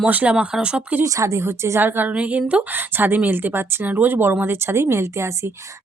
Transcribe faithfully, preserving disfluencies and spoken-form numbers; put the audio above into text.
মশলা মাখানো সব কিছুই ছাদে হচ্ছে, যার কারণে কিন্তু ছাদে মেলতে পারছি না। রোজ বড় মাদের ছাদেই মেলতে আসি।